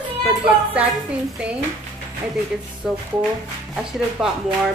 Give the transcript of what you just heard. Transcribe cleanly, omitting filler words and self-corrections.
For the exact same thing. I think it's so cool. I should have bought more.